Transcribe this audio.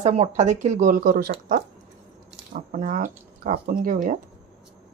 मोठा देखील गोल करू शकता. आपण हा कापून घेऊयात.